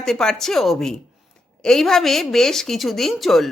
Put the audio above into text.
পারছে অভি। এইভাবে বেশ কিছুদিন চলল।